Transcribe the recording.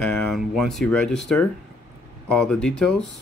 And once you register all the details,